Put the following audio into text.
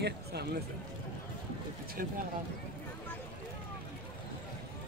सामने से तो पीछे से आ रहा।